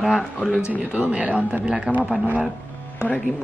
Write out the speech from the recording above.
Ahora os lo enseño todo, me voy a levantar de la cama para no dar por aquí.